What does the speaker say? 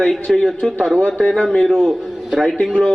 Rise చేయొచ్చు, తర్వాత అయినా మీరు రైటింగ్లో.